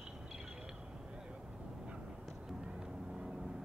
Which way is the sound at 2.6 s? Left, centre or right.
Centre.